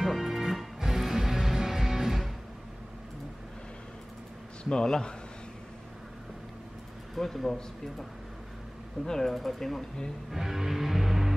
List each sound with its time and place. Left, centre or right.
0.0 s music: centre
4.6 s a man's voice: centre
7.2 s speech: centre
9.0 s speech: centre
9.3 s speech: centre
10.3 s music: centre